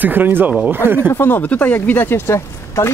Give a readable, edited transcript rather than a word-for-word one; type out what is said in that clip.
Synchronizował. Mikrofonowy. Tutaj jak widać jeszcze ta